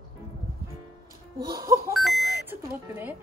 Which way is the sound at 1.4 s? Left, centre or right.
Centre.